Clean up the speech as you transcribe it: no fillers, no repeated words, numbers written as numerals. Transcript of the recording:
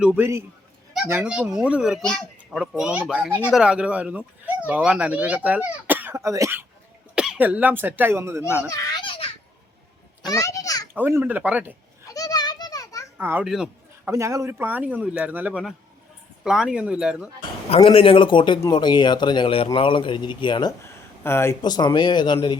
ഉപരി ഞങ്ങൾക്ക് 3 പേർക്കും അവിടെ പോകണമെന്ന് ഭയങ്കര ആഗ്രഹമായിരുന്നു. ഭഗവാന്റെ അനുഗ്രഹത്താൽ അതെ എല്ലാം സെറ്റായി വന്ന് നിന്നാണ്. ഞങ്ങൾ അവനും മിണ്ടില്ല, പറയട്ടെ. ആ അവിടെ ഇരുന്നു. അപ്പം ഞങ്ങളൊരു പ്ലാനിങ് ഒന്നും ഇല്ലായിരുന്നു അല്ലേ പോനെ? പ്ലാനിങ് ഒന്നും ഇല്ലായിരുന്നു. അങ്ങനെ ഞങ്ങൾ കോട്ടയത്ത് നിന്ന് തുടങ്ങിയ യാത്ര ഞങ്ങൾ എറണാകുളം കഴിഞ്ഞിരിക്കുകയാണ്. ഇപ്പോൾ സമയം ഏതാണ്ട് എനിക്ക്